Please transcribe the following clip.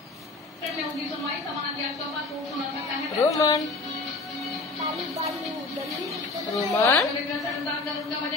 Roman, Roman.